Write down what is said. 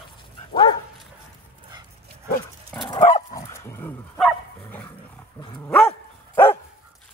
(no speech)